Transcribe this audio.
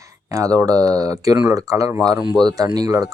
அதோட அக்வேரியங்களோட கலர் மாறும்போது தண்ணிங்களோட.